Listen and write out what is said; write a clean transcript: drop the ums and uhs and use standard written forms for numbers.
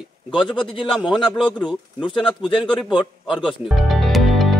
ଗଜପତି ଜିଲ୍ଲା ମୋହନା ବ୍ଲକରୁ ନୃସିଂହନାଥ ପୂଜାରୀଙ୍କ report, Argus news.